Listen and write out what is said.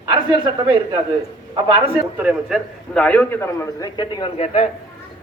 அரசியல் சட்டமே இருக்காது. அப்ப அரசியல் உள்துறை அமைச்சர் இந்த அயோக்கியத்தனம் நடக்குது கேட்டீங்களான்னு கேட்டேன்.